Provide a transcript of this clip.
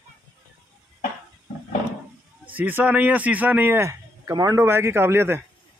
शीशा नहीं है, शीशा नहीं है, कमांडो भाई की काबिलियत है।